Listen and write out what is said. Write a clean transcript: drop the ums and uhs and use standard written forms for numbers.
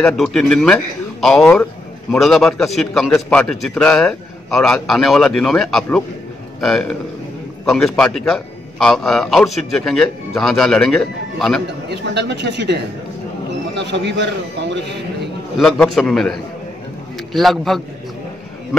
2-3 दिन में और मुरादाबाद का सीट कांग्रेस पार्टी जीत रहा है और आने वाला दिनों में आप लोग कांग्रेस पार्टी का और सीट देखेंगे जहां जहां लड़ेंगे। इस मंडल में 6 सीटें हैं, तो मतलब सभी पर कांग्रेस रहेगी? लगभग सभी में रहेंगे। लगभग।